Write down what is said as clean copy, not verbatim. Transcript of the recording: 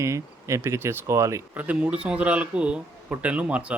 ఎంపిక చేసుకోవాలి. ప్రతి 3 సంవత్సరాలకు పొట్టేళ్లను మార్చాలి.